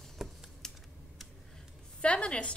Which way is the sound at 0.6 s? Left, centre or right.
Centre.